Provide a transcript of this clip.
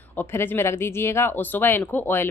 और फ्रिज में रख दीजिएगा और सुबह इनको ऑयल।